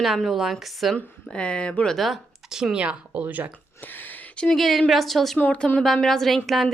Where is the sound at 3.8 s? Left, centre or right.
Left.